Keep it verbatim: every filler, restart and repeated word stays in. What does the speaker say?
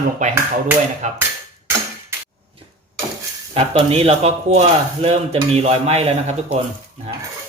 ลงไปให้เขาด้วยนะครับ ครับตอนนี้เราก็คั่วเริ่มจะมีรอยไหม้แล้วนะครับ ทุกคนนะฮะ